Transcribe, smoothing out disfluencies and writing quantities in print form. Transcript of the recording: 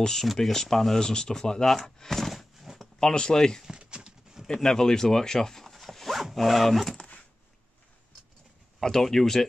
Some bigger spanners and stuff like that. Honestly, it never leaves the workshop. I don't use it.